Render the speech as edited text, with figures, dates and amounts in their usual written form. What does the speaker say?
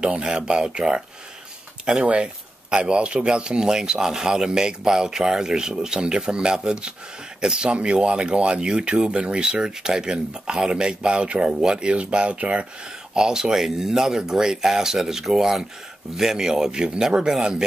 Don't have biochar. Anyway, I've also got some links on how to make biochar. There's some different methods. It's something you want to go on YouTube and research. Type in how to make biochar, what is biochar. Also, another great asset is go on Vimeo. If you've never been on